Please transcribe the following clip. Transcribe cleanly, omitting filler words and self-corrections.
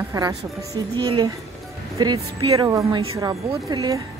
Хорошо посидели. 31-го мы еще работали.